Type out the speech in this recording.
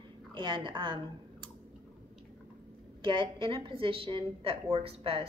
And get in a position that works best.